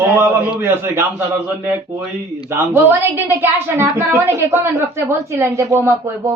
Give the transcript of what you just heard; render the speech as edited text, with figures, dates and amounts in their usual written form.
বউ আবার লোভী আছে গামছাটার জন্য কই জান। বউ অনেকদিন থেকে আসে না, আপনারা অনেকে কমেন্ট বক্সে বলছিলেন যে বৌমা কই, বউ।